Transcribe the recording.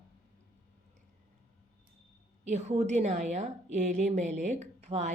യെഹൂദ്യനായ Elimelech.